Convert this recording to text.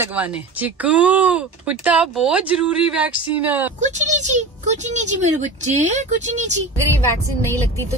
लगवाने। चीकू पुत्ता बहुत जरूरी वैक्सीन है। कुछ नहीं जी, कुछ नहीं जी मेरे बच्चे, कुछ नहीं जी। अगर ये वैक्सीन नहीं लगती तो।